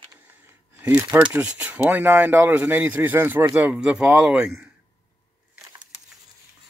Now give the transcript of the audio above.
He's purchased $29.83 worth of the following.